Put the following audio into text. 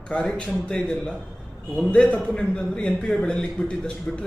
ಕಾರ್ಯಕ್ಷಮತೆ ಇದೆಲ್ಲ. ಒಂದೇ ತಪ್ಪು ನಿಮ್ದಂದ್ರೆ NPA ಬೆಳೆಯಲಿಕ್ಕೆ ಬಿಟ್ಟಿದ್ದಷ್ಟು ಬಿಟ್ಟರೆ.